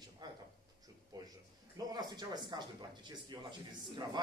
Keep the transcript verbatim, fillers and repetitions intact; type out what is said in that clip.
А это чуть позже. Но она встречалась с каждым практически, она через кровать.